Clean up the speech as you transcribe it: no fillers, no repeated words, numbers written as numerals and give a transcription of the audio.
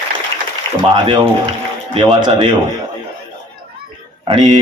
महादेव देवाचा देव आणि.